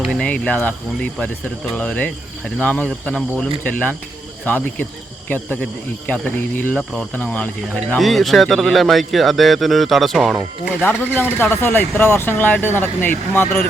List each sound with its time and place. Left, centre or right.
0.1 s speech: centre
3.4 s speech: left
6.1 s speech: left
7.9 s a man's voice: centre
10.8 s speech: left